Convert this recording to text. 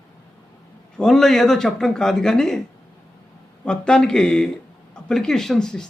ఫోన్లో ఏదో చెప్పడం కాదు, కానీ మొత్తానికి అప్లికేషన్స్.